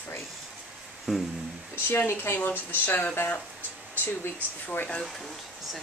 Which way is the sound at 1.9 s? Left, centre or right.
Left.